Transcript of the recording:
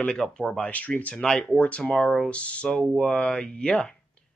Make up for it by stream tonight or tomorrow. So, yeah.